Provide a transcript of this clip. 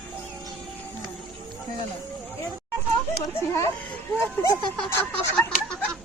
হয়ে গেল। করছি, হ্যাঁ।